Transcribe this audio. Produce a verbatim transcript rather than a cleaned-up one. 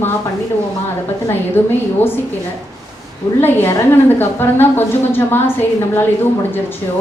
பண்ணிடுவோமா, அதை பற்றி நான் எதுவுமே யோசிக்கலை. உள்ளே இறங்குனதுக்கு அப்புறம் தான் கொஞ்சம் கொஞ்சமாக சரி நம்மளால் இதுவும் முடிஞ்சிருச்சு.